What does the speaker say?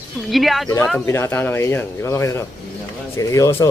Ginagawa Binatang binata na ngayon yan. Di ba bakit ano? Seryoso.